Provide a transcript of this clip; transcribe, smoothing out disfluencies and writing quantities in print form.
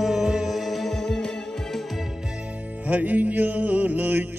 Hãy nhớ lời.